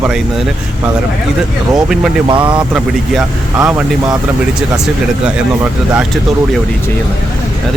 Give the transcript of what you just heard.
പറയുന്നതിന് പകരം ഇത് റോബിൻ വണ്ടി മാത്രം പിടിക്കുക, ആ വണ്ടി മാത്രം പിടിച്ച് കസ്റ്റഡിയിലെടുക്കുക എന്നുള്ള ഒറ്റ ധാർഷ്ട്യത്തോടുകൂടി അവർ ഈ ചെയ്യുന്നത്. അത്.